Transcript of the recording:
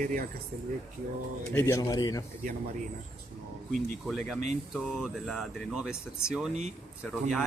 Castelvecchio e Diano Marina. E Diano Marina. Quindi collegamento delle nuove stazioni ferroviarie.